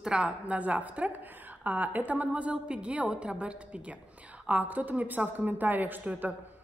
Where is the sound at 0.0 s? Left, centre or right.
Right.